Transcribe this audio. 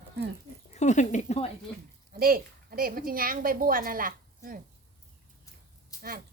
เบิ่งเด็กน้อยพี่ อันนี้อันนี้มันจะย่างใบบัวนั่นล่ะ นั่น